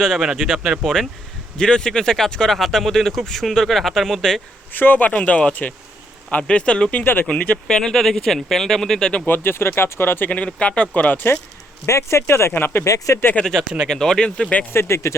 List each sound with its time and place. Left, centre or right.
0.2 s speech: centre
1.5 s speech: centre
4.7 s speech: left; by 7.0 s centre
7.0 s speech: left
7.3 s speech: left
7.8 s speech: centre
9.2 s speech: left
10.2 s speech: left
11.9 s speech: left
12.8 s speech: left
13.4 s speech: centre
14.7 s speech: left